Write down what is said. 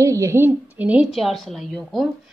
इन्हीं 4 सिलाइयों को।